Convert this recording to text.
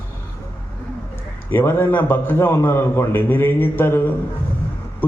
ఎవరైనా బక్కగా ఉన్నారనుకోండి, మీరు ఏం చెప్తారు?